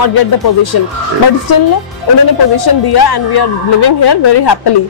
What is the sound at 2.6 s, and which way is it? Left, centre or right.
A woman's voice, left.